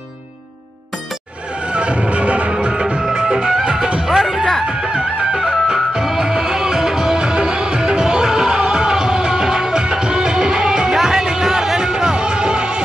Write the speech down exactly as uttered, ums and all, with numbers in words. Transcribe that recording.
और रुक जा, यहाँ है निकाल दे इनको।